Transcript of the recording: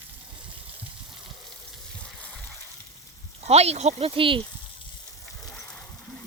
ขออีก 6 นาที